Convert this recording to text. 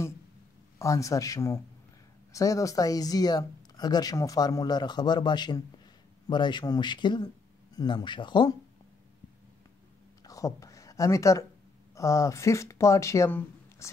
Answer شمو. صحیح دوستا، easy. اگر شما formula را خبر باشین، برای شما مشکل نموشه. خب، امیتر fifth part شی هم.